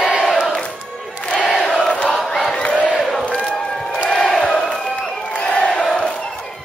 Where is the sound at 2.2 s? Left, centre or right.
Centre.